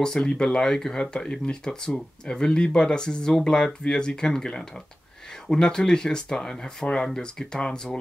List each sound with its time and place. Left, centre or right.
0.0 s speech: centre